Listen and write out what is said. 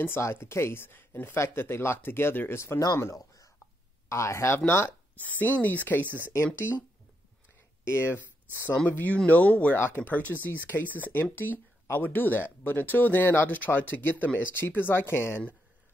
Inside the case, and the fact that they lock together is phenomenal. I have not seen these cases empty. If some of you know where I can purchase these cases empty, I would do that. But until then, I just try to get them as cheap as I can.